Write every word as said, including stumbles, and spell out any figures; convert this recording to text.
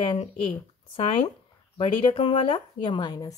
Ten ए, sign बड़ी रकम वाला या माइनस।